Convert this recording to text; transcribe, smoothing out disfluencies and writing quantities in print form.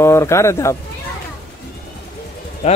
और कहाँ रहते आप?